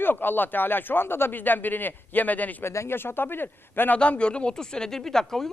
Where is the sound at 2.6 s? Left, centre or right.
Left.